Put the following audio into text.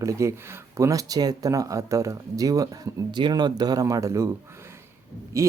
ಗಳಿಗೆ ಪುನಶ್ಚೇತನ ಅಥವಾ ಜೀರ್ಣೋದ್ಧಾರ ಮಾಡಲು ಈ.